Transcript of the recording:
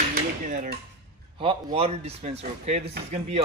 You're looking at our hot water dispenser, okay? This is going to be a